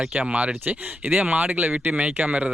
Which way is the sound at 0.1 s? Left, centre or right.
Right.